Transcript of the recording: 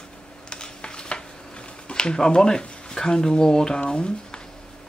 So if I want it kind of low down.